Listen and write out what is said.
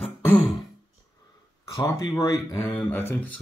Copyright, and I think it's